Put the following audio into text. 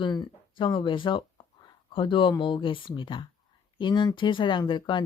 성읍에서 거두어 모으게 했습니다. 이는 제사장들과